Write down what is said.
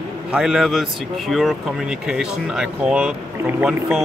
High-level secure communication. I call from one phone.